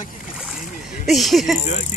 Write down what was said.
Yeah.